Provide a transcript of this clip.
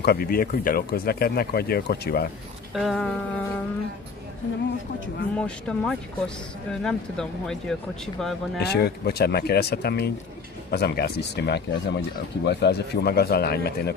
A Viviék gyalog közlekednek, vagy kocsival? Most kocsival. Most a Matykosz, nem tudom, hogy kocsival van-e. És ők, bocsánat, megkérdezhetem így? Az nem gáz, így stream, megkérdezem, hogy ki volt vele ez a fiú, meg az a lány, mert én.